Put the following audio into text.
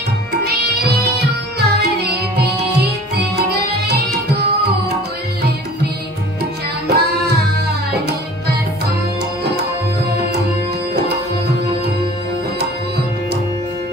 मेरी उम्र बीत गई गोकुल में शमान बसों।